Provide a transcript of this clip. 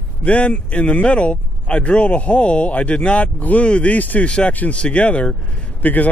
Then in the middle, I drilled a hole. I did not glue these two sections together because I